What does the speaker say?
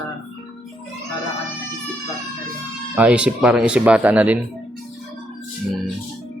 Para ano, naisip ba na rin. Ah, isip, parang isip bata na din.